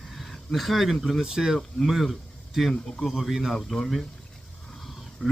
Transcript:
Нехай він принесе мир тим, у кого війна в домі.